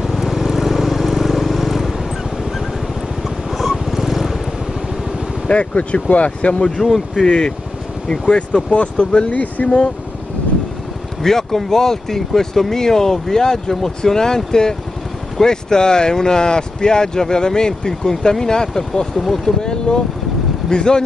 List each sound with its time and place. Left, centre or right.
0.0 s vehicle: centre
3.4 s vehicle: centre
5.5 s speech: left
6.8 s speech: centre
7.2 s speech: centre
8.6 s speech: left
11.2 s speech: centre
19.6 s speech: centre